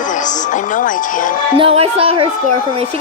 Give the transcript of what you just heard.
This. I know I can. No, I saw her score for me. She